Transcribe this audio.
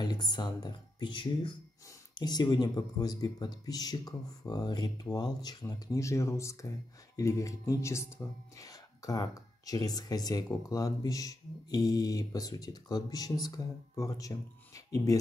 Александр Пичуев. И сегодня по просьбе подписчиков ритуал чернокнижие русское или веретничество, как через хозяйку кладбищ и, по сути, это кладбищенская порча, и без